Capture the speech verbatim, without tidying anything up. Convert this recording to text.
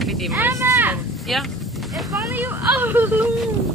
Pidi mul lihtsalt. Jah. If only you. Oh.